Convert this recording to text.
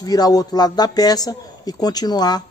Virar o outro lado da peça e continuar.